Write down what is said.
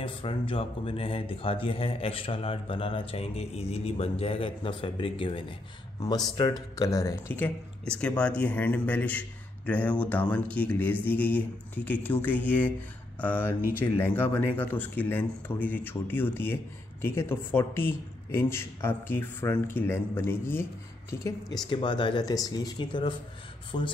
Front जो आपको मैंने है दिखा दिया है, एक्स्ट्रा लार्ज बनाना चाहेंगे इजीली बन जाएगा, इतना फैब्रिक गिवन है, मस्टर्ड कलर है, ठीक है। इसके बाद ये हैंड एम्बेलिश जो है वो दामन की एक लेस दी गई है, ठीक है, क्योंकि ये नीचे लहंगा बनेगा तो उसकी लेंथ थोड़ी सी छोटी होती है, ठीक है। तो 40 इंच आपकी फ्रंट की लेंथ बनेगी ये, ठीक है। इसके बाद आ जाते हैं स्लीव्स की तरफ। फुल।